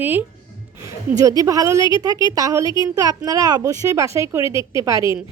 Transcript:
যদি ভালো লেগে থাকে তাহলে কিন্তু আপনারা অবশ্যই বাসায় করে দেখতে পারেন।